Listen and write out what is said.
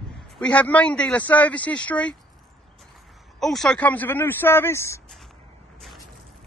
We have main dealer service history. Also comes with a new service.